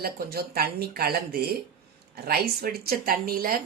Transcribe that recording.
கொஞ்சம் தண்ணி கலந்து ரைஸ் வடித்த தண்ணியில்.